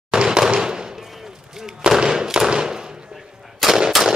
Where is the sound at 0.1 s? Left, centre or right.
Centre.